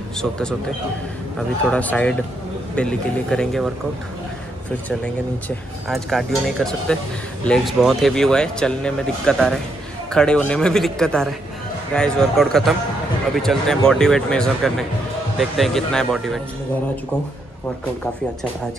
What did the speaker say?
सोते सोते। अभी थोड़ा साइड बेली के लिए करेंगे वर्कआउट, फिर चलेंगे नीचे। आज कार्डियो नहीं कर सकते, लेग्स बहुत हेवी हुआ है, चलने में दिक्कत आ रहा है, खड़े होने में भी दिक्कत आ रहा है। गाइस वर्कआउट ख़त्म, अभी चलते हैं body weight measure करने, देखते हैं कितना है बॉडी वेट। मैं घर आ चुका हूँ, वर्कआउट काफ़ी अच्छा था आज।